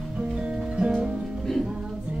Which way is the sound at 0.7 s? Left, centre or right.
Right.